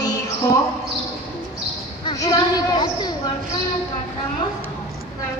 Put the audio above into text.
Hijo. Por qué no cantamos?